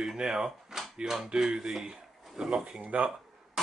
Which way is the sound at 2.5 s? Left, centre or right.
Right.